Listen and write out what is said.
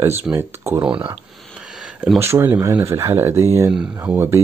أزمة كورونا. المشروع اللي معانا في الحلقة دي هو.